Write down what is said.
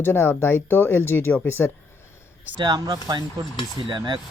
নেওয়ার দায়িত্ব এলজিইডি অফিসের। এটা আমরা ফাইন কোড দিছিলাম।